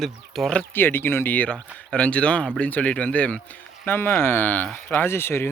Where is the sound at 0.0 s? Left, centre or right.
Centre.